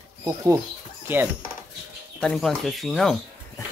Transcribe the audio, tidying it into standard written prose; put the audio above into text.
Cocô, quero. Tá limpando seus fios, não?